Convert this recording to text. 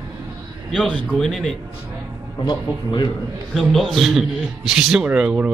Yours is going in it. I'm not fucking leaving it. I'm not leaving it. Just don't want to.